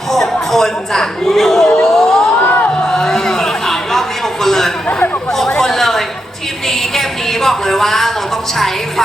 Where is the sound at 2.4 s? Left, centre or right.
Left.